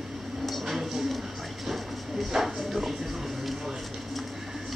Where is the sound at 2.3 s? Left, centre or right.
Centre.